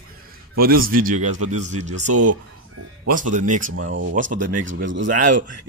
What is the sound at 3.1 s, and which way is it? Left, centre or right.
Speech, right.